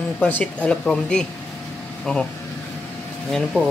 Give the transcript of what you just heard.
Pansit ala Promdi. Oh. Ayan po.